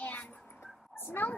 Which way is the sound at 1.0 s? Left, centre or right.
Left.